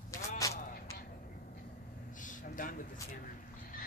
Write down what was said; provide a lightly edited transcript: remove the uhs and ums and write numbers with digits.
I'm done with this camera.